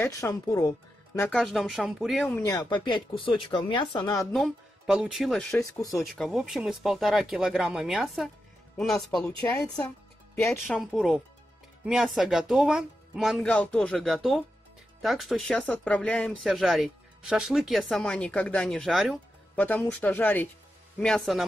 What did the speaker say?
5 шампуров. На каждом шампуре у меня по 5 кусочков мяса, на одном получилось 6 кусочков. В общем, из 1,5 килограмма мяса у нас получается 5 шампуров. Мясо готово, мангал тоже готов. Так что сейчас отправляемся жарить. Шашлык я сама никогда не жарю, потому что жарить мясо на